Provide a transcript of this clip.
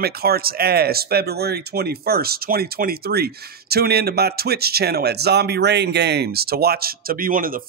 Hearts Ass, February 21st, 2023. Tune in to my Twitch channel at Zombie Rain Games to watch, to be one of the